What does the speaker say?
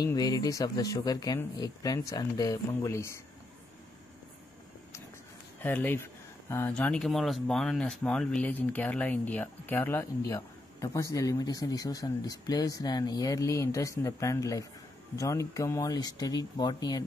Varieties of the sugarcane, eggplants and mangoes. Her life. Janakiammal was born in a small village in Kerala, India. Despite the limitation resource and displays an early interest in the plant life. Janakiammal studied botany at